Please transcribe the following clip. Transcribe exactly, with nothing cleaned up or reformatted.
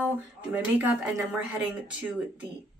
Do my makeup, and then we're heading to the